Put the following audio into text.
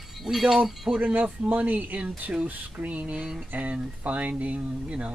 We don't put enough money into screening and finding,